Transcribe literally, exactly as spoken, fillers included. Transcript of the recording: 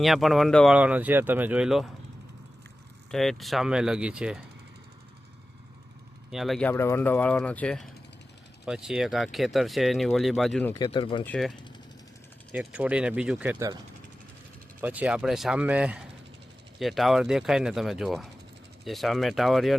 અહીંયા પણ વંડો વાળવાનો છે, તમે જોઈ લો, ઠેઠ સામે લગી છે, ત્યાં લગી આપણે વંડો વાળવાનો છે. પછી એક આ ખેતર છે, એની ઓલી બાજુનું ખેતર પણ છે, એક છોડીને બીજું ખેતર. પછી આપણે સામે જે ટાવર દેખાય ને, તમે જુઓ, જે સામે ટાવર રહ્યો.